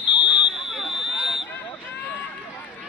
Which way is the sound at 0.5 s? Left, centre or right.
Centre.